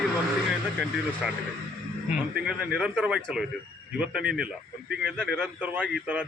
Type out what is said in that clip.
ಒಂದು ತಿಂಗಳಿಂದ continue start ಇದೆ. ಒಂದು ತಿಂಗಳಿಂದ ನಿರಂತರವಾಗಿ ಚಲೋ ಇದೆ. ಇವತ್ತೇನಿಲ್ಲ, ಒಂದು ತಿಂಗಳಿಂದ ನಿರಂತರವಾಗಿ ಈ ಥರ.